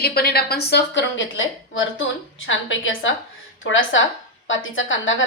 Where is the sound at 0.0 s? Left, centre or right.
Left.